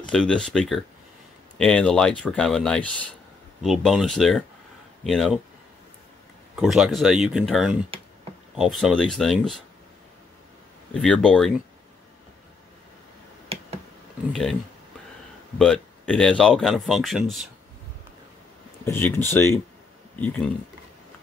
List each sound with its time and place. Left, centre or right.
0.1 s speech: centre
6.6 s speech: centre
10.9 s speech: centre
13.5 s a sound: right
14.3 s speech: centre
15.6 s speech: centre
18.9 s speech: centre